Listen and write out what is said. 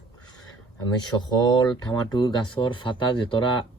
আমি সকল টমাটো গাছর পাতা যেতরা।